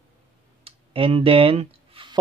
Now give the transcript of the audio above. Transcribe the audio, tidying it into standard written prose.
And then,